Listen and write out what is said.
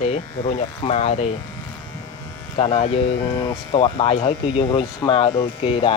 ទេរុញអត់ស្មើទេកាលណាយើងស្ទាត់ដៃហើយគឺយើងរុញស្មើដូចគេដែរ។